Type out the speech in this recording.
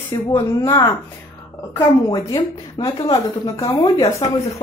Всего на комоде. Но это ладно, тут на комоде, а самый